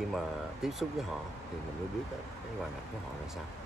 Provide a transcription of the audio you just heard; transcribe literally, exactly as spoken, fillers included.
Khi mà tiếp xúc với họ thì mình mới biết cái hoàn cảnh của họ là sao.